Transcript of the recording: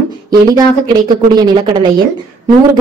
எளிதாக கிடைக்கக்கூடிய நிலக்கடலையில் 100